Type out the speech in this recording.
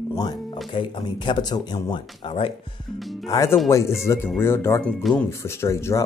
1, okay? I mean, Capital M1, all right? Either way, it's looking real dark and gloomy for Straight Drop.